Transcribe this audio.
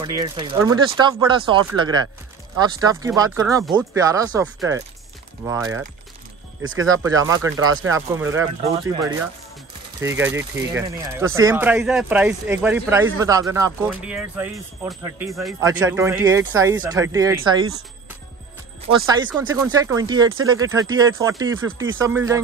28 size. और मुझे stuff बड़ा सॉफ्ट लग रहा है। आप स्टफ की बात करो ना, बहुत प्यारा सॉफ्ट है। वाह यार, इसके साथ पजामा कंट्रास्ट में आपको मिल रहा है, बहुत ही बढ़िया। ठीक है जी, ठीक है। तो सेम प्राइस है? प्राइस एक बार प्राइस बता देना आपको। 28 साइज और 30 साइज। अच्छा, 28 साइज, 38 साइज। और साइज कौन से कौन से है? 28 से लेकर 38, 40, 50 सब मिल जाएंगे।